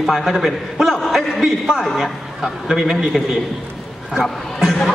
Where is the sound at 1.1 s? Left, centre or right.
Centre.